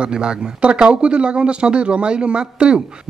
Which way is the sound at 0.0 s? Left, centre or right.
Right.